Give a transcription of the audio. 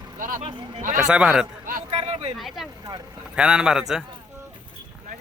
कसा आहे भारत? फॅन आहे ना भारतचं?